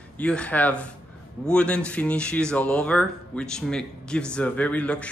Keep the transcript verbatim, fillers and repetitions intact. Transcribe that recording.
You have wooden finishes all over, which make, gives a very luxurious.